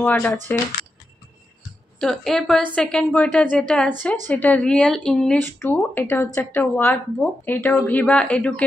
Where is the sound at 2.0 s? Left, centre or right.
Centre.